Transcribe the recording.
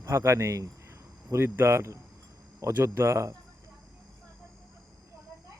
ফাঁকা নেই। হরিদ্বার, অযোধ্যা।